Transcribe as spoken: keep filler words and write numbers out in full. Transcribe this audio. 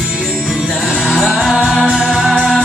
Na.